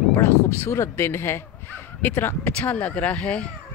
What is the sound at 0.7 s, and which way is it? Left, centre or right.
Speech, left.